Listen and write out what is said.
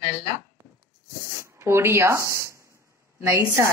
நல்லா பொடியா நைஸா.